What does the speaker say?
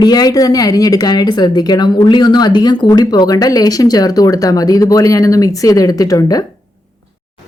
പൊടിയായിട്ട് തന്നെ അരിഞ്ഞെടുക്കാനായിട്ട് ശ്രദ്ധിക്കണം. ഉള്ളിയൊന്നും അധികം കൂടി പോകണ്ട, ലേശം ചേർത്ത് കൊടുത്താൽ മതി. ഇതുപോലെ ഞാനൊന്ന് മിക്സ് ചെയ്തെടുത്തിട്ടുണ്ട്.